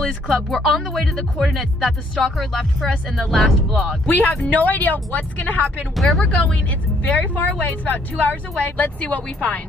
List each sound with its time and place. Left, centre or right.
0.0 s speech: centre
4.1 s speech: left